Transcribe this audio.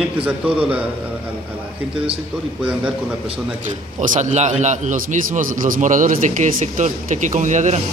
A toda la gente del sector y puedan dar con la persona que... O sea, los mismos, los moradores de qué sector, de qué comunidad eran.